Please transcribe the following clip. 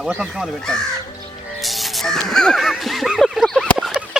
వసంత కమలు పెట్టాలి.